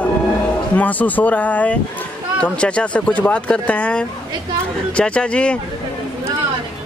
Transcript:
महसूस हो रहा है। तो हम चाचा से कुछ बात करते हैं। चाचा जी।